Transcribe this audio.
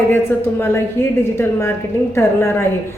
फायद्याचं तुम्हाला ही digital marketing ठरणार आहे.